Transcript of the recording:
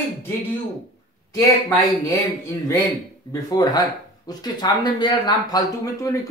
Did you take my name in vain before her? उसके सामने मेरा नाम फालतू में तूने।